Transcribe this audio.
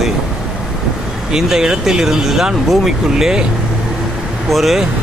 இந்த இடத்திலிருந்து தான் பூமிக்குள்ளே ஒரு